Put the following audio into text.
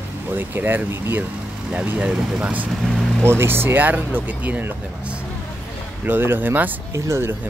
o de querer vivir la vida de los demás, o desear lo que tienen los demás. Lo de los demás es lo de los demás.